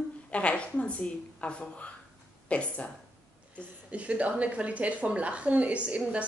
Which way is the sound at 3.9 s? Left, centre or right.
Right.